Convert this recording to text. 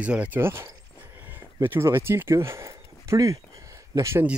Isolateur. Mais toujours est-il que plus la chaîne